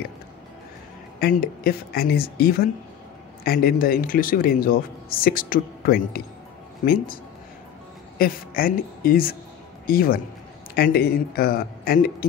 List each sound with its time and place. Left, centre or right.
1.2 s a man's voice: left
8.2 s a man's voice: left